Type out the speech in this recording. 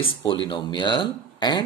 This polynomial and